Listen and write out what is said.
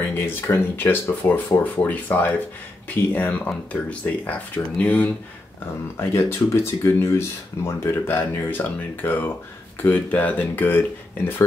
Gains. It's currently just before 4:45 p.m. on Thursday afternoon. I get two bits of good news and one bit of bad news. I'm gonna go good, bad, then good. In the first